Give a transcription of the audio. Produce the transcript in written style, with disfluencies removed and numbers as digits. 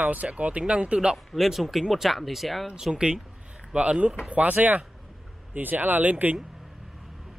Sẽ có tính năng tự động lên xuống kính một chạm thì sẽ xuống kính, và ấn nút khóa xe thì sẽ là lên kính.